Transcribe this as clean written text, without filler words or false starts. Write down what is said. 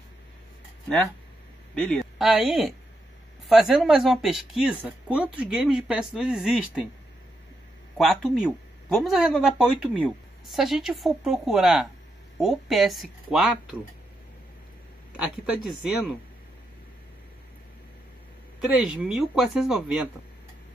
Né? Beleza. Aí, fazendo mais uma pesquisa, quantos games de PS2 existem? 4 mil. Vamos arredondar para 8 mil. Se a gente for procurar o PS4, aqui está dizendo 3.490.